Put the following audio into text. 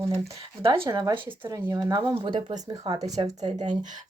Вдача на вашій стороні, вона вам буде посміхатися в цей день.